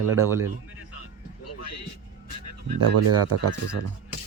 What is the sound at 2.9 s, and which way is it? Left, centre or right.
Speech, right.